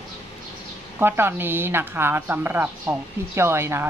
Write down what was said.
ก็ตอนนี้นะคะสำหรับของพี่จอยนะคะ